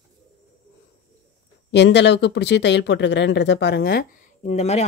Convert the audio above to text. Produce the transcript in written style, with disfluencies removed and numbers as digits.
எந்த அளவுக்கு பிடிச்சி தையல் போட்டிருக்கிறேன்றதை பாருங்கள். இந்த மாதிரி.